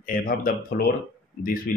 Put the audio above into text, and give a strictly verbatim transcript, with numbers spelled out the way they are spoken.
Above the floor this will.